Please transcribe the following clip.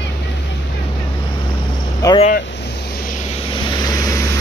All right.